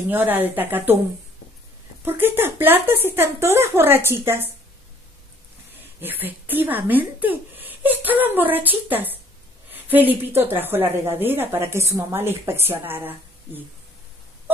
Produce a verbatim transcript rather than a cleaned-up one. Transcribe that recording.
Señora de Tacatún, porque estas plantas están todas borrachitas. Efectivamente, estaban borrachitas. Felipito trajo la regadera para que su mamá la inspeccionara y...